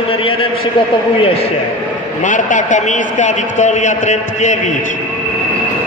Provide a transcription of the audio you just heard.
Numer 1 przygotowuje się Marta Kamińska, Wiktoria Trętkiewicz.